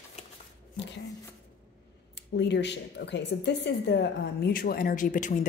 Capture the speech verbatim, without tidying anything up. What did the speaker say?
Okay. Leadership. Okay, so this is the uh, mutual energy between the